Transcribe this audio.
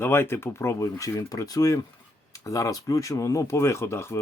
Давайте попробуємо, чи він працює. Зараз включимо. Ну, по виходах ви